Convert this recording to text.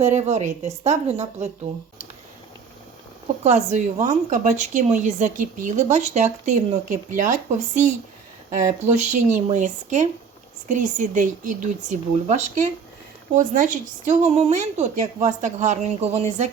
Переварити. Ставлю на плиту. Показую вам, кабачки мої закипіли. Бачите, активно киплять по всій площині миски. Скрізь ідуть ці бульбашки. От, значить, з цього моменту, от як у вас так гарненько вони закипіли,